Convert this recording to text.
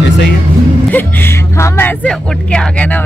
ऐसा ही है। हम ऐसे उठ के आ गए ना।